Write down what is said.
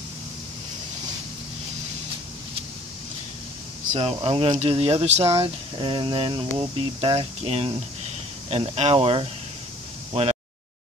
So I'm going to do the other side, and then we'll be back in an hour when